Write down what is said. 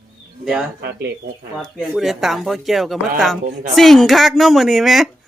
เดี๋ยว คักเลข65 ผู้ใดตามพ่อแก้วก็มาตาม ครับผมครับ สิ่งคักเนาะมื้อนี้แม่